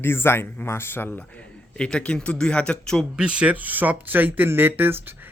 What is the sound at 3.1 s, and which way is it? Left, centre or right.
Speech, centre.